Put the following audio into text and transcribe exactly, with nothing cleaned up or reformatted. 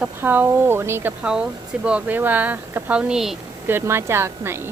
กะเพรานี่กะเพราสิบอกเลยว่ากะเพรานี่เกิดมาจากไหน